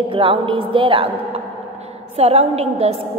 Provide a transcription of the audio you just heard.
Ground is there surrounding the school.